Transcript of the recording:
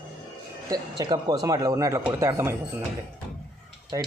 Checkup కోసం అట్లా ఉన్న అట్లా కొడితే అర్థమైపోతుంది అంతే. టైట్.